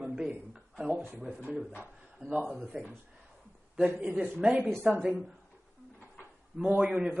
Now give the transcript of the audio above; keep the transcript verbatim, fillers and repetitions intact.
Being, and obviously we're familiar with that, and not other things, that this may be something more universal.